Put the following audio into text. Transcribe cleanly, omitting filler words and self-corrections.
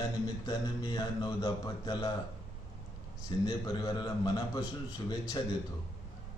या निमित्तानं मी या नवदाम्पत्याला, शिंदे परिवाराला मनापासून शुभेच्छा देतो.